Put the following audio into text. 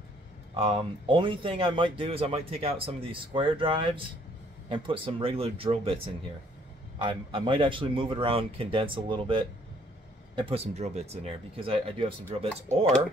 Only thing I might do is I might take out some of these square drives and put some regular drill bits in here. I might actually move it around, condense a little bit, and put some drill bits in there because I do have some drill bits. Or